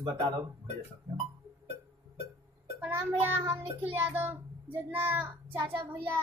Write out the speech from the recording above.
बता दो भैया सबके। प्रणाम भैया, हम निखिल यादव। जितना चाचा भैया।